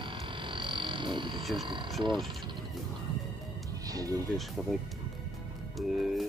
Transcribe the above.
No i będzie ciężko to przełożyć. Mogłem, wiesz, kawałek.